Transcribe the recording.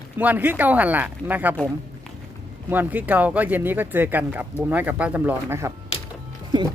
มวนคือเกาหันละนะครับผม มวนคือเกาก็เย็นนี้ก็เจอกันกับบูมน้อยกับป้าจำลองนะครับ